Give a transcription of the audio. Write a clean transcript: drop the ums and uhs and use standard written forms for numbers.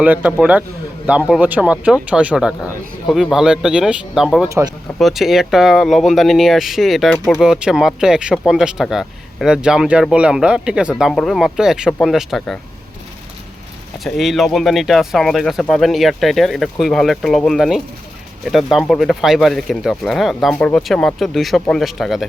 ভালো একটা প্রোডাক্ট, দাম পড়বে হচ্ছে মাত্র 600 টাকা। খুবই ভালো একটা জিনিস, দাম পড়বে 600। তারপর হচ্ছে এই একটা লবণদানি নিয়ে আসছি, এটা পড়বে হচ্ছে মাত্র 150 টাকা। এটা জামজার বলে আমরা, ঠিক আছে, দাম পড়বে মাত্র 150 টাকা। আচ্ছা, এই লবণদানিটা আছে আমাদের কাছে পাবেন এয়ার টাইটের, এটা খুবই ভালো একটা লবণদানি। এটার দাম পড়বে, এটা ফাইবারের কিন্তু আপনার, হ্যাঁ, দাম পড়বে হচ্ছে মাত্র 250 টাকা।